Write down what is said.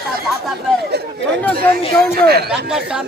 தாத்தா பேரு ரங்கசாமி கவுண்டர். ரங்கசாமி.